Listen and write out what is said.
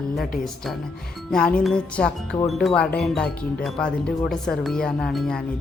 നല്ല ടേസ്റ്റാണ്. ഞാനിന്ന് ചക്ക കൊണ്ട് വട ഉണ്ടാക്കിയിട്ടുണ്ട്. അപ്പോൾ അതിന്റെ കൂടെ സെർവ് ചെയ്യാനാണ് ഞാനിത്.